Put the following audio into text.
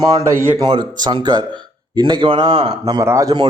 பிரம்மாண்ட இயக்குனர் சங்கர். இன்றைக்கி வேணால் நம்ம ராஜமௌலி.